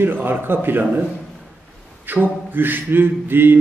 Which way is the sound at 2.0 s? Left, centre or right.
Right.